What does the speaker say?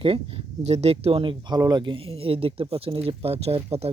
যে দেখতে অনেক ভালো লাগে। এই দেখতে পাচ্ছেন এই যে চায়ের পাতা।